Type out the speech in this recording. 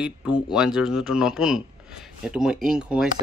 210 যোনটো নতুন, সেইটো মই ইংক সোমাই।